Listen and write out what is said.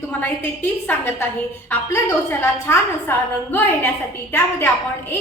तुम्हाला इथे टिप्स सांगत आहे. आपल्या डोस्याला छान असा रंग येण्यासाठी त्यामध्ये आपण एक